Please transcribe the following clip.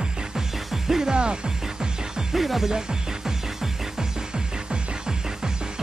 Pick it up. Pick it up again.